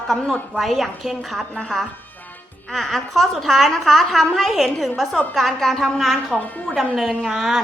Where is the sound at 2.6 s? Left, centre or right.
Centre.